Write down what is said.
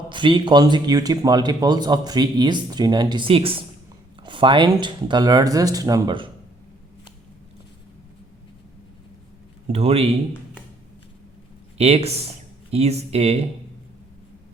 Three consecutive multiples of 3 is 396. Find the largest number. ধরি x is a